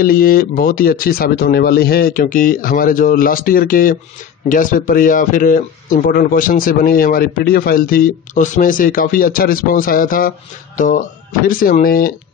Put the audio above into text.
लिए बहुत ही अच्छी साबित होने वाली है, क्योंकि हमारे जो लास्ट ईयर के गैस पेपर या फिर इम्पोर्टेंट क्वेश्चन से बनी हुई हमारी PDF file थी, उसमें से काफ़ी अच्छा रिस्पांस आया था। तो फिर से हमने।